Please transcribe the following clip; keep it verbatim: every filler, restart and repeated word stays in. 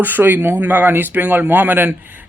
অবশ্যই মোহনবাগান, ইস্টবেঙ্গল, মোহামেডান।